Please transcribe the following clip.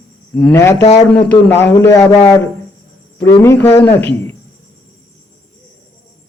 নেতার মতো না হলে আবার প্রেমিক হয় নাকি?